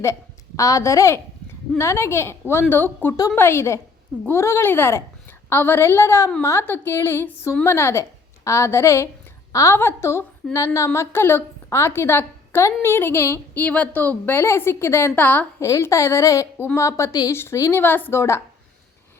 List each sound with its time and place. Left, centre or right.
0.0 s a woman's voice: left
15.1 s speech: left
15.6 s a woman's voice: left
18.2 s a woman's voice: left